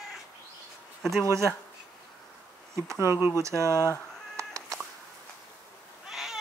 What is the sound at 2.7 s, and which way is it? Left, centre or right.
Speech, right.